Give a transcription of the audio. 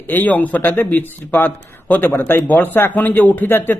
এই অংশটাতে বৃষ্টিপাত হতে পারে। তাই বর্ষা এখনই যে উঠে যাচ্ছে।